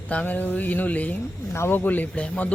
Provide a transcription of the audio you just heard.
తామె ఇనులి నవగులి ఇప్పుడే.